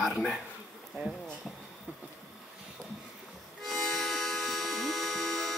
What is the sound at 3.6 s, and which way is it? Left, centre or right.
Music, centre.